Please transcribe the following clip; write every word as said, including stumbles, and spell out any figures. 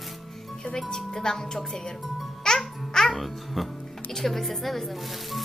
Köpek çıktı. Ben bunu çok seviyorum. Evet. Hiç köpek sesine benzemedim.